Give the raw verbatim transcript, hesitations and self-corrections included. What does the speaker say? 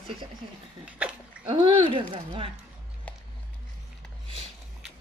Ừ, được rồi, ngoan.